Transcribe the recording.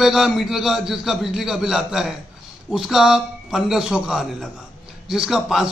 का मीटर का जिसका बिजली का बिल आता है उसका 1500 का आने लगा, जिसका 500।